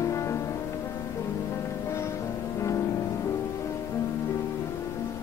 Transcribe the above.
(no speech)